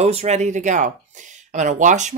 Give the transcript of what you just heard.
Dough's ready to go. I'm going to wash